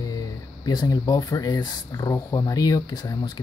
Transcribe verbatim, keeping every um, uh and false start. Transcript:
Pieza en el buffer es rojo amarillo, que sabemos que